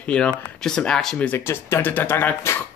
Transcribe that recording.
You know, just some action music, just dun dun dun dun dun.